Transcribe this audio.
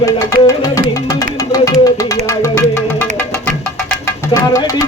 வெள்ளம் போல மின்னுகின்ற ஜோதியாகவே கரடி.